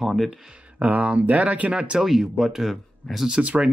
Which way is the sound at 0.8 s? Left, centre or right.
Right.